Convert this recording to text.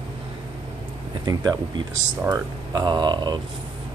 I think that will be the start of